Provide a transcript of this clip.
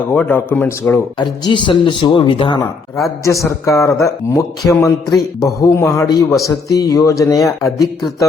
ಡಾಕ್ಯುಮೆಂಟ್ಸ್ಗಳು. ಅರ್ಜಿ ಸಲ್ಲಿಸುವ ವಿಧಾನ: ರಾಜ್ಯ ಸರ್ಕಾರದ ಮುಖ್ಯಮಂತ್ರಿ ಬಹುಮಹಡಿ ವಸತಿ ಯೋಜನೆಯ ಅಧಿಕೃತ.